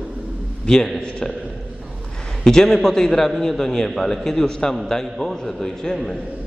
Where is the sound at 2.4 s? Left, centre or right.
Centre.